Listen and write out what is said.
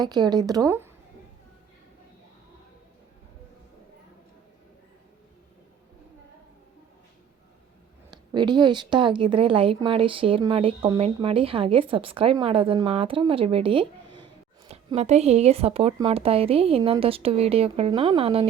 ಕೇಳಿದರು. ವಿಡಿಯೋ ಇಷ್ಟ ಆಗಿದ್ದರೆ ಲೈಕ್ ಮಾಡಿ, ಶೇರ್ ಮಾಡಿ, ಕಾಮೆಂಟ್ ಮಾಡಿ, ಹಾಗೆ ಸಬ್ಸ್ಕ್ರೈಬ್ ಮಾಡೋದನ್ನು ಮಾತ್ರ ಮರಿಬೇಡಿ. ಮತ್ತು ಹೀಗೆ ಸಪೋರ್ಟ್ ಮಾಡ್ತಾಯಿರಿ. ಇನ್ನೊಂದಷ್ಟು ವಿಡಿಯೋಗಳನ್ನ ನಾನು.